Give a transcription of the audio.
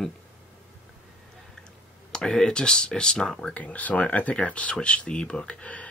It's not working. So I think I have to switch to the ebook.